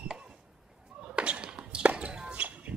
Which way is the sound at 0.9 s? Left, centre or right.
Right.